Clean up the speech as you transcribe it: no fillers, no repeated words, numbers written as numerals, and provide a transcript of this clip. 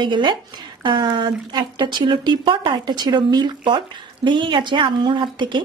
গেলে একটা ছিল টিপট আর একটা ছিল মিল্ক পট, ভেঙে গেছে আম্মুর হাত থেকে।